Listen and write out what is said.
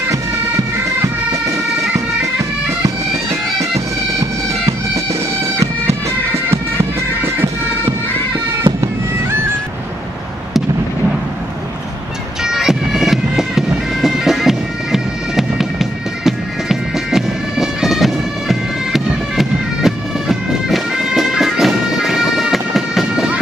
(no speech)